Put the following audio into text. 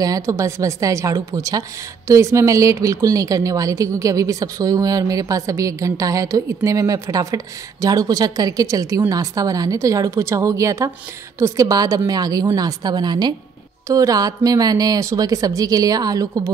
गए हैं, तो बस बचता है झाड़ू पोछा। तो इसमें मैं लेट बिल्कुल नहीं करने वाली थी क्योंकि अभी भी सब सोए हुए हैं और मेरे पास अभी 1 घंटा है, तो इतने में मैं फटाफट झाड़ू पोछा करके चलती हूँ नाश्ता बनाने। तो झाड़ू पोछा हो गया था, तो उसके बाद अब मैं आ गई हूँ नाश्ता बनाने। तो रात में मैंने सुबह की सब्ज़ी के लिए आलू को।